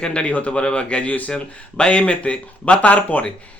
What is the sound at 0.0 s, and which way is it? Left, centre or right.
Speech, left.